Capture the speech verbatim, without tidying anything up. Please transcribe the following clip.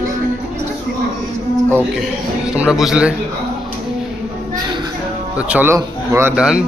ওকে, তোমরা বুঝলে তো। চলো, ঘোরা ডান।